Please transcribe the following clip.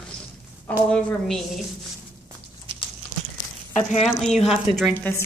All over me. Apparently you have to drink this.